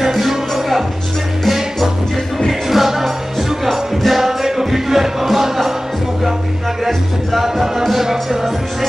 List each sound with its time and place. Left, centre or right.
0.0 s music: centre
2.7 s music: centre
7.3 s music: centre